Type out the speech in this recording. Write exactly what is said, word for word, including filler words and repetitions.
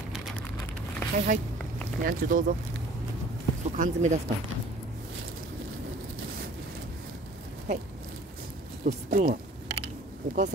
はいはい。にゃんちゅどうぞ。ちょっと缶詰出すから。はい。ちょっとスプーンはお母さん。